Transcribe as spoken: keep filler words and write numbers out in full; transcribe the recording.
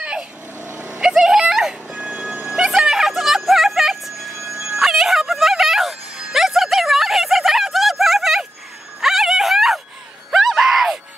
Is he here? He said I have to look perfect! I need help with my veil! There's something wrong! He says I have to look perfect! And I need help! Help me!